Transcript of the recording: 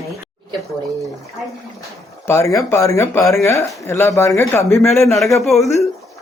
குடிக்க போறேன். பாருங்க பாருங்க பாருங்க, எல்லாம் பாருங்க, கம்பி மேலே நடக்க போகுது.